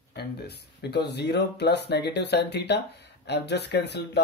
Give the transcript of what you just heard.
and this, because 0 plus negative sine theta, I've just cancelled.